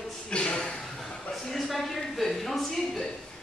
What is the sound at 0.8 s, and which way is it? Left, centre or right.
Chuckle, centre.